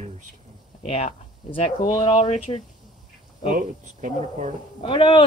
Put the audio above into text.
Yeah. Is that cool at all, Richard? Oh, it's coming apart. Oh no,